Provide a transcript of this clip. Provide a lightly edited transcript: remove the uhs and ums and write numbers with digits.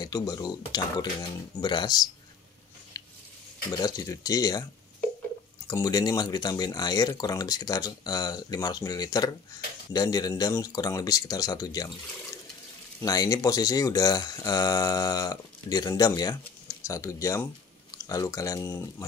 Itu baru campur dengan beras. Beras dicuci ya. Kemudian ini Mas Bri tambahin air kurang lebih sekitar 500 ml dan direndam kurang lebih sekitar 1 jam. Nah, ini posisi udah direndam ya 1 jam. Lalu kalian